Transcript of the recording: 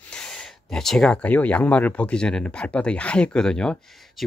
네, 제가 아까요 양말을 벗기 전에는 발바닥이 하얗거든요. 지금.